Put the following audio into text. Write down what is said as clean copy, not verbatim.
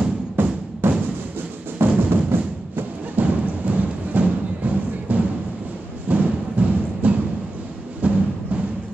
(no speech)